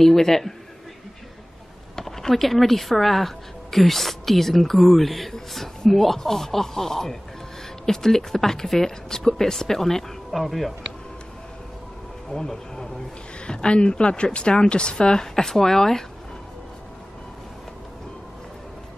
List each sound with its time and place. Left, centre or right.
0.0 s speech: centre
2.0 s speech: centre
12.3 s speech: centre
13.5 s a woman's voice: left